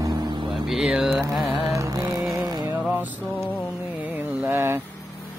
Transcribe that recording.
Wa bil hadi Rasulillah.